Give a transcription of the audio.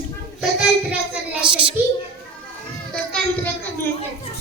स्वतंत्र करण्यासाठी.